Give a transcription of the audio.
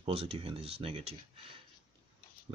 Positive and this is negative.